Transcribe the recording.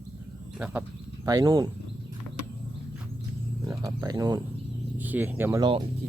นะครับ ไปนู่น นะครับ ไปนู่นโอเคเดี๋ยวมาลองอีกที